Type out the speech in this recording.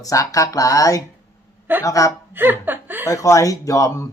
สักคักหลาย เนาะครับ ค่อยๆ ยอม